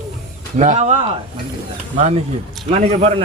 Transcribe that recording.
না। মানে কি? মানে কি?